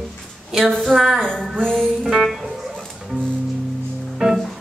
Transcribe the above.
You're flying away.